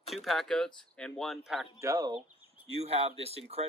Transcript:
Two pack oats and one pack doe, you have this incredible.